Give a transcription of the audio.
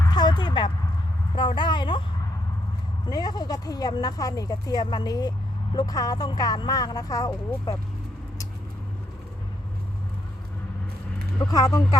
เท่าที่แบบ เราได้เนาะ นี่ก็คือกระเทียมนะคะ นี่กระเทียมอันนี้ลูกค้าต้องการมากนะคะโอ้โหแบบ ลูกค้าต้องก